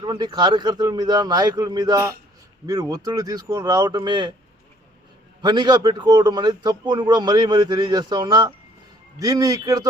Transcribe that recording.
కార్యకర్తల మీద, నాయకుల మీద మీరు ఒత్తిళ్లు తీసుకొని రావటమే పనిగా పెట్టుకోవడం అనేది తప్పు అని కూడా మరీ మరీ తెలియజేస్తా ఉన్నా. దీన్ని ఇక్కడితో.